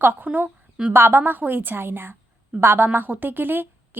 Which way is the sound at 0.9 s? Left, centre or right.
Right.